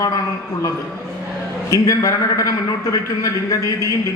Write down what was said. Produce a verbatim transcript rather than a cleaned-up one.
ഉള്ളത്. ഇന്ത്യൻ ഭരണഘടന മുന്നോട്ട് വയ്ക്കുന്ന ലിംഗനീതിയും.